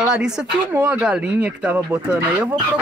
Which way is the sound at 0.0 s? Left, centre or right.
Centre.